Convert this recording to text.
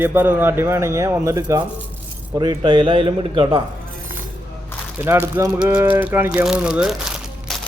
ഭരതനാട്യം വേണമെങ്കിൽ വന്നെടുക്കാം. ഇപ്പോൾ റീറ്റെയിലായാലും എടുക്കാം കേട്ടോ. പിന്നെ അടുത്ത് നമുക്ക് കാണിക്കാൻ പോകുന്നത്.